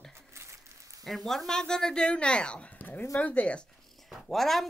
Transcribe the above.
And what am I going to do now? Let me move this. What I'm